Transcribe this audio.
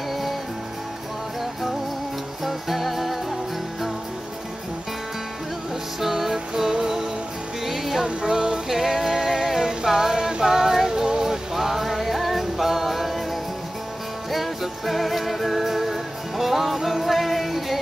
What a home so sad and long. Will the circle be unbroken by and by, Lord, by and by? There's a better home awaiting.